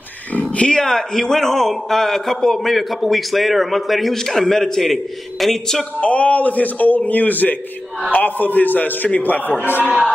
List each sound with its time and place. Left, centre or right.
0.3 s speech: left
0.8 s a man's voice: centre
5.9 s a man's voice: left